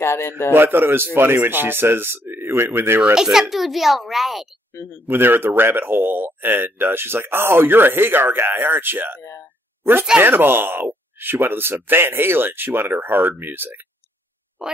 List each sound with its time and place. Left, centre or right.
0.0 s a man's voice: left
0.5 s speech: right
3.2 s a child's voice: centre
5.0 s speech: right
10.2 s speech: right
14.6 s frog: centre